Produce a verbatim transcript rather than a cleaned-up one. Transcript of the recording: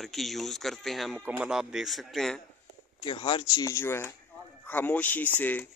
की यूज़ करते हैं। मुकम्मल आप देख सकते हैं कि हर चीज़ जो है खामोशी से।